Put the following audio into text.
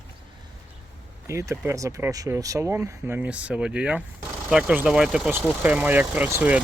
І тепер запрошую в салон на місце водія. Також давайте послухаємо, як працює.